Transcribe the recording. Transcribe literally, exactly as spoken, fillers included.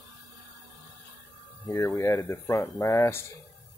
Here we added the front mast.